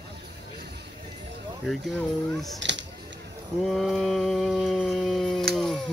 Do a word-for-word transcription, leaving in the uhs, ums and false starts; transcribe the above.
Here he goes. Whoa!